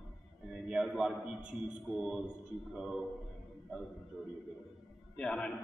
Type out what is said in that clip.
And then, yeah, it was a lot of D2 schools, JUCO, and that was the majority of it. Yeah, and I